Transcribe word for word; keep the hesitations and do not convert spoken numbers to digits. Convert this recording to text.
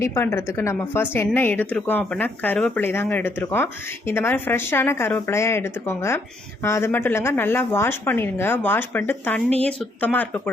Ready பண்ணுறதுக்கு நம்ம first என்ன எடுத்திருக்கோம் அப்படின்னா கருவேப்பிலை தாங்க எடுத்திருக்கோம். இந்த மாதிரி ஃப்ரெஷ்ஷான கருவேப்பிலையாக எடுத்துக்கோங்க. அது மட்டும் இல்லைங்க, நல்லா வாஷ் பண்ணிடுங்க. வாஷ் பண்ணிட்டு தண்ணியே சுத்தமாக இருக்கக்கூடாது.